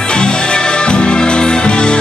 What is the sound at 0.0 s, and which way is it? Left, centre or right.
Music, centre.